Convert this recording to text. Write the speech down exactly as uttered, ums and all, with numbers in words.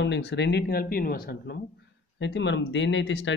Surroundings రెండింటిని కలిపి universe అంటున్నాము. అయితే మనం దేన్ని అయితే స్టడీ.